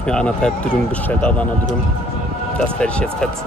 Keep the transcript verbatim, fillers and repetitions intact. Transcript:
Mir anderthalb Dürüm bestellt, Adana Dürüm. Das werde ich jetzt fetzen.